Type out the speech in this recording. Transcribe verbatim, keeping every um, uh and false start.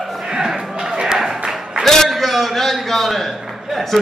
There you go. Now you got it. Yeah. So.